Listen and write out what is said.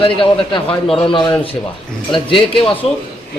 তারিখ আমাদের একটা হয় নরনারায়ণ সেবা, মানে যে কেউ আসুক।